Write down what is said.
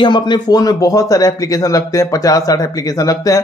हम अपने फोन में बहुत सारे एप्लीकेशन रखते हैं, 50-60 एप्लीकेशन रखते हैं।